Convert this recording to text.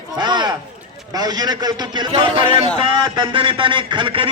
हा, भाऊजीने कौतुक केलं. तोपर्यंत दणदणीत आणि खणखणीत.